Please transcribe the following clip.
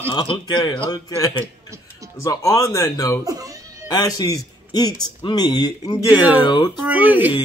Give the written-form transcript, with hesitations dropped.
Okay. So on that note, Ashie's Eat Me Guilt Free.